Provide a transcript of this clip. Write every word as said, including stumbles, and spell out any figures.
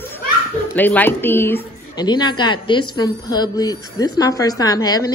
They like these. And then I got this from Publix. This is my first time having it.